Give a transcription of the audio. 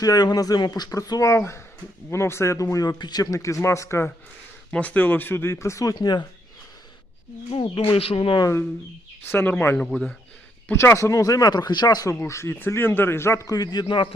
Я його на зиму пошприцював, воно все, я думаю, підшипники, змазка, мастило всюди і присутнє. Ну, думаю, що воно все нормально буде. По часу, ну, займе трохи часу, бо ж і циліндр, і жатку від'єднати.